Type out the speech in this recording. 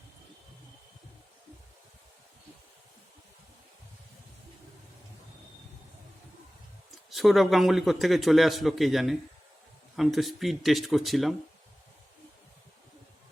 সৌরভ গাঙ্গুলি কোত্থেকে চলে আসলো কে জানে, আমি তো স্পিড টেস্ট করছিলাম।